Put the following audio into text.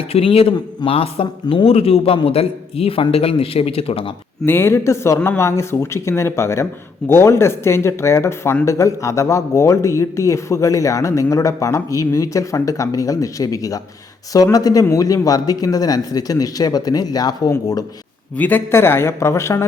ചുരുങ്ങിയത് മാസം 100 രൂപ മുതൽ ഈ ഫണ്ടുകൾ നിക്ഷേപിച്ച് തുടങ്ങാം. നേരിട്ട് സ്വർണം വാങ്ങി സൂക്ഷിക്കുന്നതിന് പകരം gold exchange traded ഫണ്ടുകൾ അഥവാ ഗോൾഡ് ETFകളിലാണ് നിങ്ങളുടെ പണം ഈ മ്യൂച്വൽ ഫണ്ട് കമ്പനികൾ നിക്ഷേപിക്കുക. സ്വർണത്തിന്റെ മൂല്യം വർദ്ധിക്കുന്നതിനനുസരിച്ച് നിക്ഷേപത്തിന് ലാഭവും കൂടും. വിദഗ്ധരായ പ്രൊഫഷണൽ.